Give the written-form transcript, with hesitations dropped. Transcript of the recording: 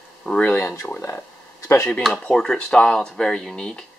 Really enjoy that. Especially being a portrait style, it's very unique.